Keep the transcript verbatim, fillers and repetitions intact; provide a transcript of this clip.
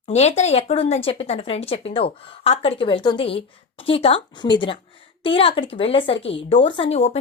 నేత్ర ఎక్కడుందని చెప్పి తన ఫ్రెండ్ చెప్పిందో అక్కడికి వెళ్తుంది ఇక మిథున. తీరా అక్కడికి వెళ్ళేసరికి డోర్స్ అన్ని ఓపెన్.